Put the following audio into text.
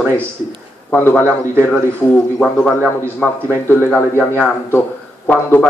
Onesti, quando parliamo di terra dei fuochi, quando parliamo di smaltimento illegale di amianto, quando